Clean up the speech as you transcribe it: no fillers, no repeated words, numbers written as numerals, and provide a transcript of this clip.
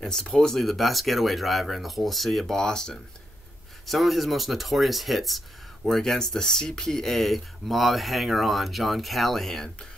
And supposedly the best getaway driver in the whole city of Boston. Some of his most notorious hits were against the CPA mob hanger-on John Callahan,